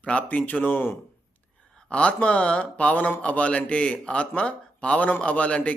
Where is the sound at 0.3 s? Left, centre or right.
Left.